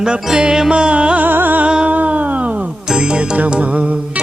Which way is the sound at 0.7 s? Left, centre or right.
Right.